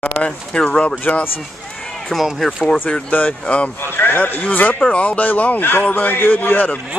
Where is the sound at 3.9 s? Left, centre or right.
Left.